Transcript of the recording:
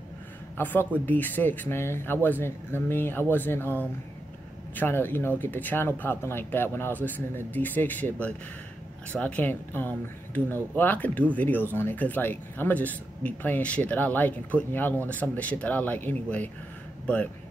I fuck with D6, man. I wasn't trying to, you know, get the channel popping like that when I was listening to D6 shit, but so I can't do no, well, I could do videos on it, because like I'ma just be playing shit that I like and putting y'all on to some of the shit that I like anyway. But